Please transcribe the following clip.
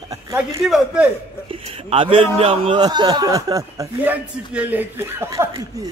Nakidiba mpe. Abendi yango. Ye ntikeleki.